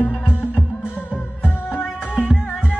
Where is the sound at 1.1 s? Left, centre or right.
Left.